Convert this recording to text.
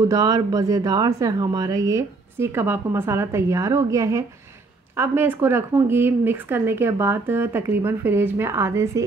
खुशबूदार मज़ेदार से हमारा ये सीख कबाब का मसाला तैयार हो गया है। अब मैं इसको रखूँगी मिक्स करने के बाद तकरीबन फ्रिज में आधे से।